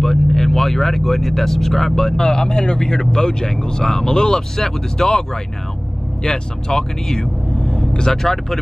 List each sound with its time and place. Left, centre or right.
0.0 s speech: centre